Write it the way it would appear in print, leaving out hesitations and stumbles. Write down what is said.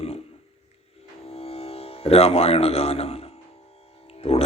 രാമായണഗാനം.